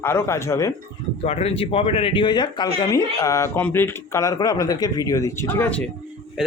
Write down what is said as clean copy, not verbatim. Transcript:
আরও কাজ হবে। তো 18 ইঞ্চি পপ এটা রেডি হয়ে যাক, কালকে আমি কমপ্লিট কালার করে আপনাদেরকে ভিডিও দিচ্ছি, ঠিক আছে?